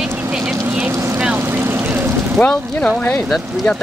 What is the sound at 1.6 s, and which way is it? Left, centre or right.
Vehicle, right.